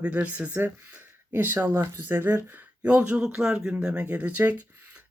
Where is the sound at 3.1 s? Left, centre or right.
Centre.